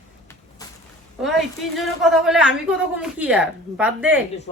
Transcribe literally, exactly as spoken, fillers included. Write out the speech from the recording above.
ওই তিনজনের কথা বলে আমি কথা কম কি আর, বাদ দে।